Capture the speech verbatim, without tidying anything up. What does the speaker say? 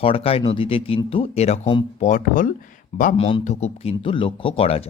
খড়কাই নদীতে কিন্তু এরকম পটহোল বা মন্থকূপ কিন্তু লক্ষ্য করা যায়।